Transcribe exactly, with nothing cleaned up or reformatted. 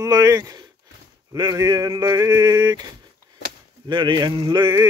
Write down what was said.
Lake, Lillian Lake, Lillian Lake.